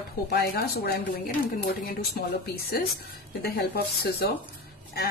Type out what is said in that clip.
हो पाएगा. So what I'm doing it, I'm converting into smaller pieces with the help of scissor.